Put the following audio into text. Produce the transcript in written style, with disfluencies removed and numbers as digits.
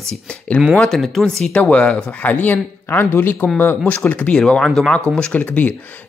المواطن التونسي توا حاليا عنده ليكم مشكل كبير وعنده معاكم مشكل كبير.